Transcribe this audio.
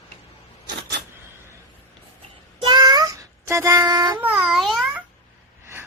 짜잔! 엄마야?